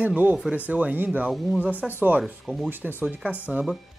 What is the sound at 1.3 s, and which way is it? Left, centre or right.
Speech, centre.